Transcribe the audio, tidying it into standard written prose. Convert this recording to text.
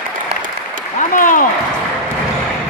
¡Vamos!